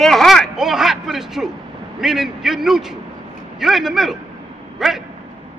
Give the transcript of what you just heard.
Or hot. Or hot for this truth. Meaning you're neutral. You're in the middle, right?